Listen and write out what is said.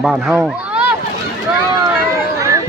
บ้านเฮา